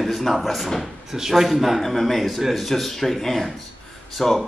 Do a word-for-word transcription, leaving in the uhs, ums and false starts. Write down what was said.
This is not wrestling. This is It's a striking game. not M M A. It's, Yeah. it's just straight hands. So.